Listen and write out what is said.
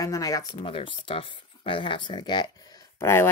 And then I got some other stuff my other half's going to get. But I